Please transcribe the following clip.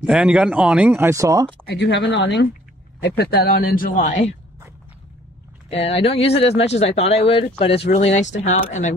And you got an awning, I saw. I do have an awning. I put that on in July. And I don't use it as much as I thought I would, but it's really nice to have, and I